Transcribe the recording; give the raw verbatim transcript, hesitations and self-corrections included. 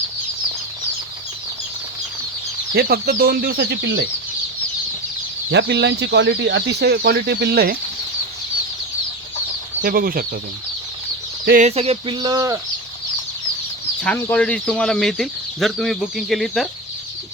हे फक्त दोन दिवसाची पिल्लं आहे. ह्या पिल्लांची क्वालिटी अतिशय क्वालिटी पिल्लं आहे. हे बघू शकता तुम्ही. ते हे सगळे पिल्लं छान क्वालिटी तुम्हाला मिळतील जर तुम्ही बुकिंग केली तर.